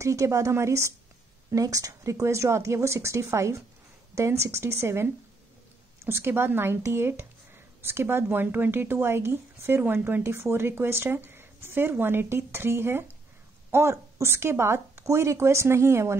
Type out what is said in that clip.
3 के बाद हमारी नेक्स्ट रिक्वेस्ट जो आती है वो 65, then 67, उसके बाद 98, उसके बाद 122 आएगी, फिर 124 रिक्वेस्ट है, फिर 183 है और उसके बाद कोई रिक्वेस्ट नहीं है।